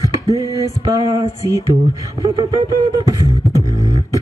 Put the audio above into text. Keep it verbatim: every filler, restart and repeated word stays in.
Despacito.